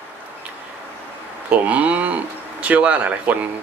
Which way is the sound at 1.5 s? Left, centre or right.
Right.